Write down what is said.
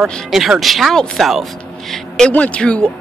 And her child self. It went through.